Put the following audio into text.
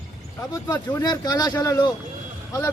ప్రభుత్వ జూనియర్ కళాశాలలో.